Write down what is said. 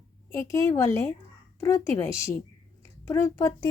একেই বলে প্রতিবেশী। প্রতিপত্তি।